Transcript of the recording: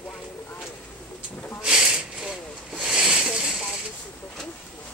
Hawaiian Islands. Army, oil, and 7,000 people live here.